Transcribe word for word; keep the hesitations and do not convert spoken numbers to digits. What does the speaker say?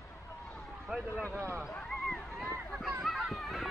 Haydi Lara.